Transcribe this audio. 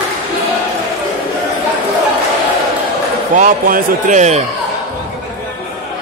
4 points to 3.